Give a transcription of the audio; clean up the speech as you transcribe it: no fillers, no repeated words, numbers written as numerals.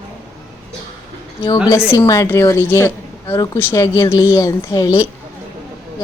ನೀವು ಬ್ಲೆಸ್ಸಿಂಗ್ ಮಾಡಿರಿ ಅವರಿಗೆ, ಅವರು ಖುಷಿಯಾಗಿರಲಿ ಅಂತ ಹೇಳಿ.